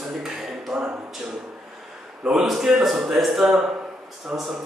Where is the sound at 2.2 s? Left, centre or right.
Centre.